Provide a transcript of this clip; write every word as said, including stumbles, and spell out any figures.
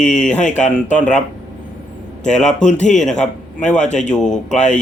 ให้การต้อนรับ แต่ละพื้นที่นะครับ ไม่ว่าจะอยู่ไกล